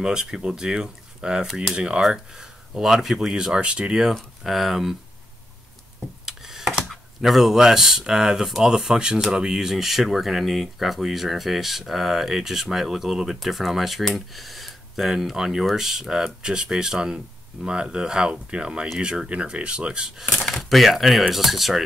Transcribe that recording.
Most people do for using R. A lot of people use RStudio. Nevertheless, all the functions that I'll be using should work in any graphical user interface. It just might look a little bit different on my screen than on yours, just based on how my user interface looks. But yeah, anyways, let's get started.